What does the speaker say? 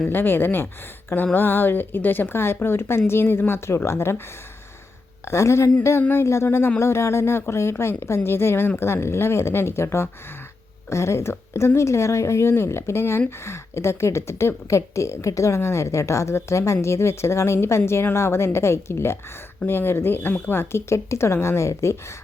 നല്ല വേദനയാണ്. കാരണം നമ്മൾ ആ ഒരു ഇത് വെച്ച് നമുക്ക് ആകെപ്പാടെ ഒരു പഞ്ച് ചെയ്യുന്ന ഇത് മാത്രമേ ഉള്ളൂ. അന്നേരം നല്ല രണ്ട് എണ്ണം ഇല്ലാത്തതുകൊണ്ട് നമ്മൾ ഒരാൾ തന്നെ കുറേ പഞ്ച് ചെയ്ത് കഴിയുമ്പോൾ നമുക്ക് നല്ല വേദന ആയിരിക്കും കേട്ടോ. വേറെ ഇതൊന്നും ഇല്ല, വേറെ വഴിയൊന്നുമില്ല. പിന്നെ ഞാൻ ഇതൊക്കെ എടുത്തിട്ട് കെട്ടി തുടങ്ങാൻ കരുതി കേട്ടോ. അത് അത്രയും പഞ്ച് ചെയ്ത് വെച്ചത് കാരണം ഇനി പഞ്ച് ചെയ്യാനുള്ള ആവത് എന്റെ കൈക്കില്ല. അതുകൊണ്ട് ഞാൻ കരുതി നമുക്ക് ബാക്കി കെട്ടി തുടങ്ങാമെന്ന് കരുതി.